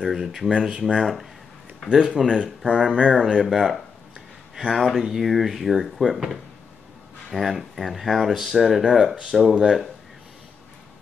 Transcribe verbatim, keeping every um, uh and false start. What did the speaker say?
There's a tremendous amount. This one is primarily about how to use your equipment and, and how to set it up so that